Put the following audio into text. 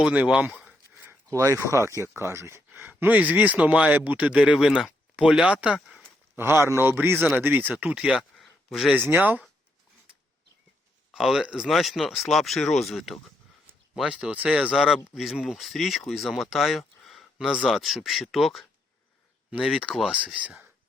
Повний вам лайфхак, як кажуть. Ну і, звісно, має бути деревина полята, гарно обрізана. Дивіться, тут я вже зняв, але значно слабший розвиток. Бачите, оце я зараз візьму стрічку і замотаю назад, щоб щиток не відквасився.